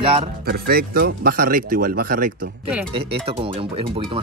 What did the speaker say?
Perfecto. Baja recto igual, baja recto. ¿Qué? Esto como que es un poquito más.